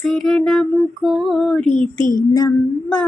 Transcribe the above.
శరణము కోరితినమ్మ.